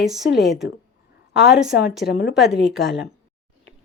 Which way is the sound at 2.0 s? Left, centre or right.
Left.